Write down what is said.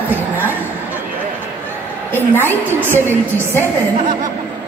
In 1977,